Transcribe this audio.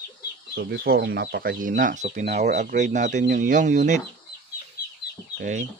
So before, napakahina. So pinower upgrade natin yung iyong unit. Okay.